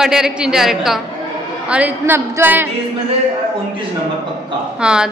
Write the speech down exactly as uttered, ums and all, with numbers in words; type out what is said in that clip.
Direct indirect का, और इतना जो है तीस में से उनतीस नंबर पक्का। हाँ।